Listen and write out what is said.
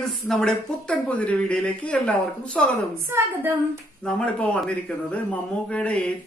നമ്മുടെ പുത്തൻ പുതിയ വീഡിയോയിലേക്ക് എല്ലാവർക്കും സ്വാഗതം. സ്വാഗതം. നമ്മളിപ്പോ വന്നിരിക്കുന്നത് മമ്മൂക്കയുടെ.